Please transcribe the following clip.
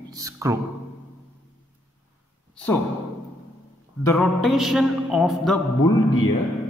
Screw. So the rotation of the bull gear